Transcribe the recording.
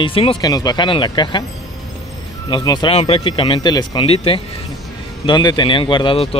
Hicimos que nos bajaran la caja, nos mostraron prácticamente el escondite donde tenían guardado